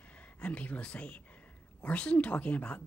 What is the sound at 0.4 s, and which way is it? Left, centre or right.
A woman's voice, left.